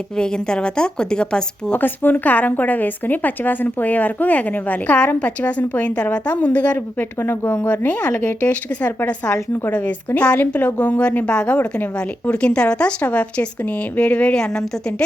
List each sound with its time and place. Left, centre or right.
0.2 s a woman's voice: centre
1.8 s a woman's voice: left
6.7 s speech: left
7.5 s a woman's voice: left
10.2 s a woman's voice: left
14.3 s a woman's voice: centre